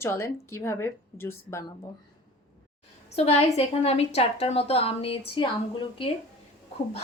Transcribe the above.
চলেন কিভাবে জুস বানাবো। সো গাইস, এখানে আমি 4টার মতো আম নিয়েছি। আমগুলোকে খুব